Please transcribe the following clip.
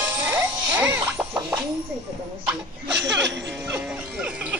所以酒精这个东西，它是会让你的血管扩张的。